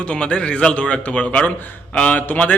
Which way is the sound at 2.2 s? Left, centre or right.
Left.